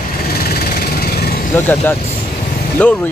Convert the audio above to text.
Look at that lorry.